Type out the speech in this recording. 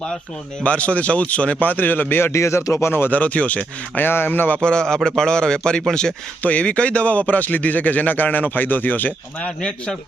1200 થી 1400 ને 3500, એટલે 2-2.5 હજાર ત્રોપાનો વધારો થયો છે. અહીંયા એમના વાપર આપણે પાડવાવાળા વેપારી પણ છે. તો એવી કઈ દવા વપરાશ લીધી છે કે જેના કારણે એનો ફાયદો થયો છે? અમે આ નેટ.